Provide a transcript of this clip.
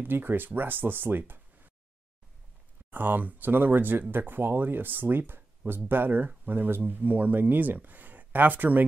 Decreased, restless sleep. So in other words, the quality of sleep was better when there was more magnesium. After